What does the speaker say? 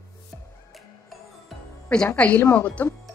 അപ്പോൾ ഞാൻ കയ്യിലും മുഖത്തും.